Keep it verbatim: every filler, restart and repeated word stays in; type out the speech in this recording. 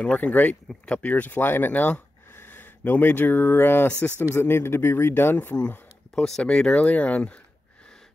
Been working great. A couple years of flying it now. No major uh, systems that needed to be redone from the posts I made earlier on.